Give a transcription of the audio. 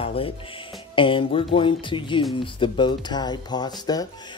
And we're going to use the bow tie pasta.